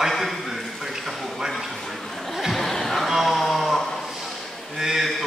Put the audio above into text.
空いてるんで、いっぱい来た方、前に来た方がいいと思います。